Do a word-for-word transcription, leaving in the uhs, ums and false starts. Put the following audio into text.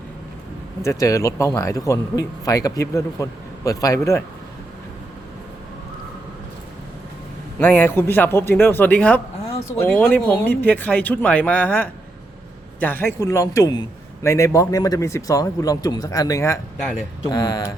มันจะเจอรถเป้าหมายทุกคนอุ๊ยไฟกระพริบด้วยทุกคน เปิดไฟไปด้วย นั่นไงคุณพิชาภพจริงด้วย สวัสดีครับ อ้าวสวัสดีครับ โอ้นี่ผมมีเพียไคชุดใหม่มาฮะ อยากให้คุณลองจุ่ม ในในบล็อกเนี้ยมันจะมี สิบสอง ให้คุณลองจุ่มสักอันหนึ่งฮะ ได้เลย จุ่ม อ่า